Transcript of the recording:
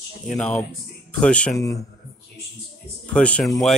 You know, pushing weight.